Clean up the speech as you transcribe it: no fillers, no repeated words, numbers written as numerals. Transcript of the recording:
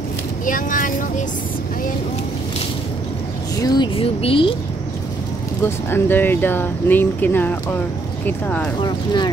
Yang ano is, ayan oh. Jujube. Goes under the name Kinar or Kitar. Or Knar.